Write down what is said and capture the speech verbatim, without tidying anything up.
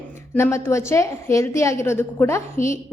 ನಮ್ಮ ತ್ವಚೆ ಹೆಲ್ತಿ ಆಗಿರೋದಕ್ಕೂ ಕೂಡ ಈ.